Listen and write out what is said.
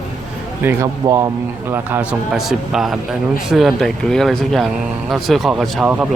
นี่ครับวอร์มราคาส่ง 80 บาทอันนู้นเสื้อเด็กหรืออะไรสักอย่างก็เสื้อคอกระเช้าครับ